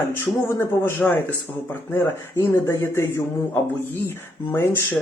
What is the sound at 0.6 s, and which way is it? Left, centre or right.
Speech, left.